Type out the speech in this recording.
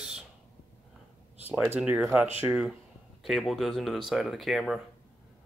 Slides into your hot shoe, cable goes into the side of the camera.